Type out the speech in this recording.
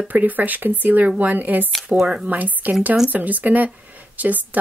The Pretty Fresh Concealer one is for my skin tone, so I'm just gonna